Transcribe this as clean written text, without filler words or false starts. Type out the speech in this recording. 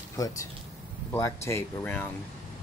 Put black tape around.